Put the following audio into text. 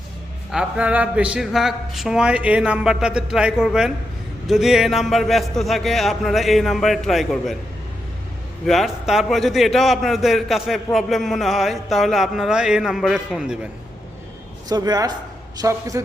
আপনারা বেশিরভাগ সময় এই নাম্বারটাতে ট্রাই করবেন। যদি এই নাম্বার ব্যস্ত থাকে, আপনারা এই নাম্বারে ট্রাই করবেন ভিউয়ার্স। তারপরে যদি এটাও আপনাদের কাছে প্রবলেম মনে হয়, তাহলে আপনারা এই নাম্বারে ফোন দিবেন। সো ভিউয়ার্স, সব কিছু।